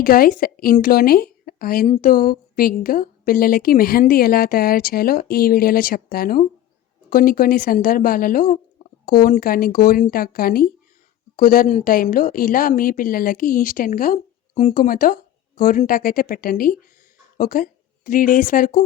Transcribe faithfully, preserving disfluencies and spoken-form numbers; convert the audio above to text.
Guys, ఇంట్లోనే ఎంతో క్విక్గా పిల్లలకి మెహందీ ఎలా తయారు చేయాలో ఈ వీడియోలో చెప్తాను. కొన్ని కొన్ని సందర్భాలలో కోన్ కానీ గోరింటాకు కానీ కుదరని టైంలో ఇలా మీ పిల్లలకి ఇన్స్టెంట్గా కుంకుమతో గోరింటాకు అయితే పెట్టండి. ఒక త్రీ డేస్ వరకు.